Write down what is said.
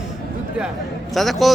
চাচা।